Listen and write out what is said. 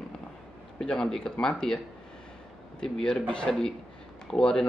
Tapi jangan diikat mati ya, nanti biar bisa dikeluarin.